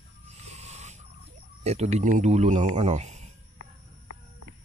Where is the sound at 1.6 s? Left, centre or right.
Right.